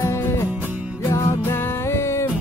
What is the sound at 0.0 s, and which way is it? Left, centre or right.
Music, left.